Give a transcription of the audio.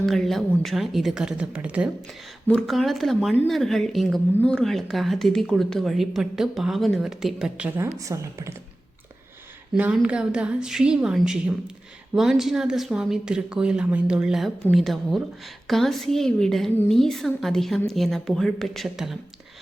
ஒன்றாக இது கருதப்படுது. முற்காலத்தில் மன்னர்கள் இங்கே முன்னோர்களுக்காக திதி கொடுத்து வழிபட்டு பாவ நிவர்த்தி பெற்றதாக சொல்லப்படுது. நான்காவதாக ஸ்ரீவாஞ்சியம். வாஞ்சிநாத சுவாமி திருக்கோயில் அமைந்துள்ள புனித ஊர். காசியை விட நீசம் அதிகம் என புகழ்பெற்ற தலம்.